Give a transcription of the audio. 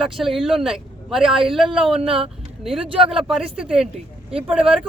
లక్షల ఇళ్ళు ఉన్నాయి. మరి ఆ ఇళ్లల్లో ఉన్న నిరుద్యోగుల పరిస్థితి ఏంటి? ఇప్పటి వరకు